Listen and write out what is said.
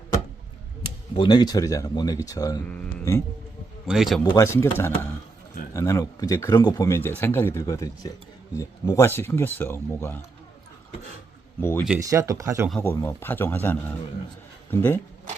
모내기철이잖아, 모내기철. 응? 모내기철 뭐가 생겼잖아. 아, 나는 이제 그런 거 보면 이제 생각이 들거든. 이제 뭐가 생겼어, 뭐가. 뭐 이제 씨앗도 파종하고 뭐 파종하잖아. 근데.